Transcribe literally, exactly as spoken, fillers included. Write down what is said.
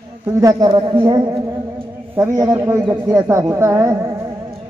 सुविधा कर रखी है। कभी अगर कोई व्यक्ति ऐसा होता है।